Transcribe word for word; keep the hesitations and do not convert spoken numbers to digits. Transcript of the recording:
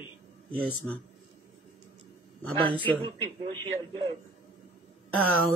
Yes ma. Màá bá yín sọ̀rọ̀. Búkì kó ṣe ọjọ́. Ah.